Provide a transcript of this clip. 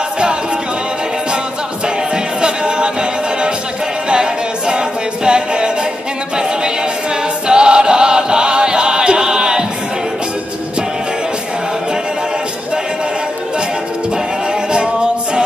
Sky was gold and it rose. I was taking something through my nose, and I wish I could be back there, someplace back there, in the place where we used to start our lives. I want